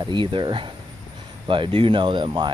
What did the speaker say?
Either, but I do know that my